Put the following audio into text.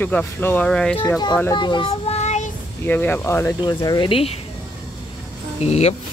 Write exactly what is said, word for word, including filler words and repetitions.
Sugar, flour, rice. We have all of those. Yeah, we have all of those already. Yep.